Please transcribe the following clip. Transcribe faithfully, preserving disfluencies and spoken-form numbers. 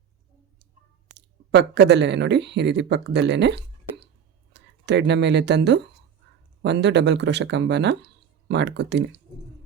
ಪಕ್ಕದಲ್ಲೇ ನೋಡಿ, ಈ ರೀತಿ ಪಕ್ಕದಲ್ಲೇ ಥ್ರೆಡ್ನ ಮೇಲೆ ತಂದು ಒಂದು ಡಬಲ್ ಕ್ರೋಶ ಕಂಬನ ಮಾಡ್ಕೋತೀನಿ.